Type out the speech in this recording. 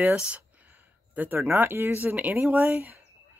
This that they're not using anyway.